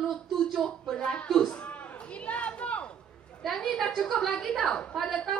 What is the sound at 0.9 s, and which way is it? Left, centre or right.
Speech, centre.